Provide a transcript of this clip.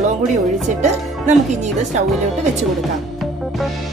കൂടി ഒഴിച്ചിട്ട് നമുക്കിനി ഇത് സ്റ്റൗവിലോട്ട് വെച്ച് കൊടുക്കാം.